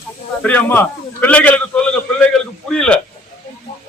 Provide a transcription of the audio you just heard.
சரியாம்மா? பிள்ளைகளுக்கு சொல்லுங்க, பிள்ளைகளுக்கு புரியல.